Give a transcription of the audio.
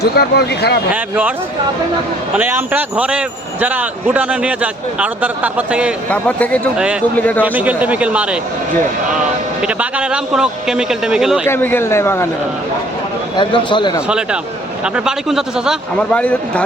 ঢোকার পর কি খারাপ হয়? হ্যাঁ ভিউয়ার্স, মানে আমটা ঘরে যারা গুডানে নিয়ে যায় আড়তদার, তারপর থেকে ডুপ্লিকেট। কেমিক্যাল টেমিক্যাল মারে। এটা বাগানের আম, কোনো কেমিক্যাল টেমিক্যাল নাই। কোনো কেমিক্যাল নেই বাগানের, একদম সলিড আম। সলিড আম। আপনার বাড়ি কোন যাচ্ছে চাচা? আমার বাড়ি।